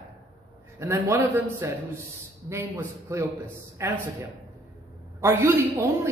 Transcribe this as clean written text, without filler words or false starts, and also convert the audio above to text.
And then one of them said, whose name was Cleopas, answered him, "Are you the only